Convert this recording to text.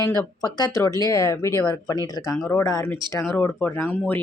எங்கள் பக்கத்து ரோட்லேயே வீடியோ ஒர்க் பண்ணிகிட்ருக்காங்க. ரோடு ஆரம்பிச்சிட்டாங்க, ரோடு போடுறாங்க, மோரி.